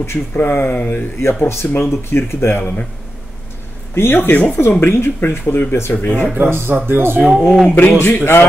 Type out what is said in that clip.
Motivo pra ir aproximando o Kirk dela, né? E ok, vamos fazer um brinde pra gente poder beber a cerveja. Ah, graças a Deus, viu? Um brinde.